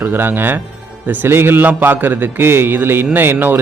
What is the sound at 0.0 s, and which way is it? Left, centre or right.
Speech, right.